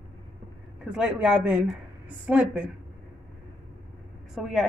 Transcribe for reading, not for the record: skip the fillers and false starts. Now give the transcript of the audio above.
Because lately I've been slipping. So we got